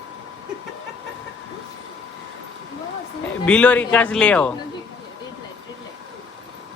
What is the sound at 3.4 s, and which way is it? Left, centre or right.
A man's voice, centre.